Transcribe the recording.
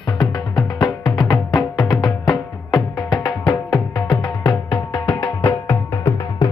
(no speech)